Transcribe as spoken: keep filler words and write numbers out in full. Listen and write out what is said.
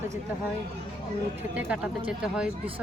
যেতে হয়, খেতে কাটাতে যেতে হয়।